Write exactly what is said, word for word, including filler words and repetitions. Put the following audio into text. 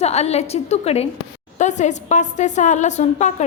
आल्याचे तुकडे, तसेच पाच ते सहा लसूण पाकळ्या.